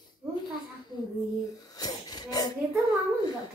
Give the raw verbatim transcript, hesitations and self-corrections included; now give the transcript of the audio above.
Hmm, pas aku guyu. Kayak gitu mama nggak.